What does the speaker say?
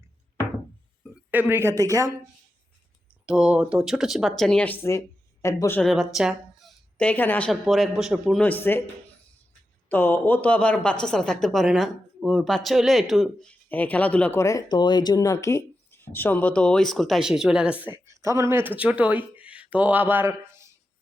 America থেকে। তো তো ছোটো বাচ্চা নিয়ে আসছে, 1 বছরের বাচ্চা। তো এখানে আসার পর 1 বছর পূর্ণ হয়েছে। তো ও তো আবার বাচ্চা ছাড়া থাকতে পারে না, ও বাচ্চা হইলে একটু খেলাধুলা করে। তো এই জন্য আর কি সম্ভবত ও স্কুল তাই সে চলে গেছে। তো আমার মেয়ে তো ছোটোই, তো আবার।